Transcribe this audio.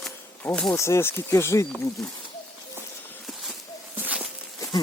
Ого, це я скільки жить буду.